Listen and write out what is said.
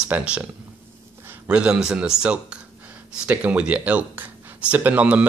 Suspension. Rhythms in the silk, sticking with your ilk, sipping on the